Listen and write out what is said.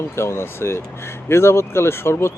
কেমন আছে। এ যাবৎকালে সর্বোচ্চ।